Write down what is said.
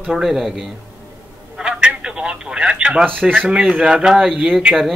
थोड़े रह गए हैं। हाँ, दिन तो बहुत थोड़े हैं। अच्छा, बस इसमें ज़्यादा ये करें।